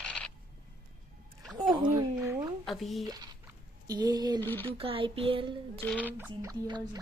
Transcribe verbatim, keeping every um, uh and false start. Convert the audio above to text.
और अभी ये है लूडो का I P L जो जिंती और।